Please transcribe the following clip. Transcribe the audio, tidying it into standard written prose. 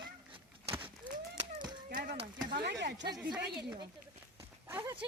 Gel bana, gel bana gel. Çok dibe gidiyor.